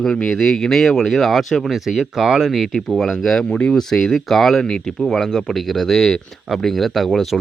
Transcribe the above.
மீது இணைய வழியில் ஆட்சேபனை செய்ய கால நீட்டிப்பு வழங்க முடிவு செய்து கால நீட்டிப்பு வழங்கப்படுகிறது அப்படிங்கிற தகவலை.